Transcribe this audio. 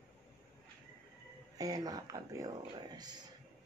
Ayan mga ka-viewers.